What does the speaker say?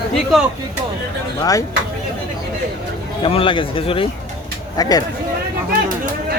কি কও, কি কও? ভাই, কেমন লাগে খিচুড়ি? একের।